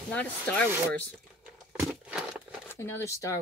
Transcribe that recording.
A lot of Star Wars. Another Star